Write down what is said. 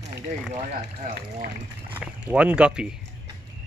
Hey, there you go. I got one. One guppy.